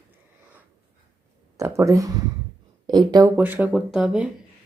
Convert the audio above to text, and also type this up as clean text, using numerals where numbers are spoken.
তারপরে এইটাও পরিষ্কার করতে হবে।